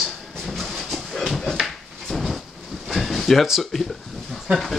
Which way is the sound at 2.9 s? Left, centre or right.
Centre.